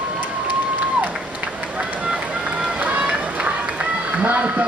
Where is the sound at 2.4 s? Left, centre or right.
Right.